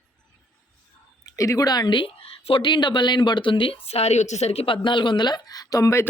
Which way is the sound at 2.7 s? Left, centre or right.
Left.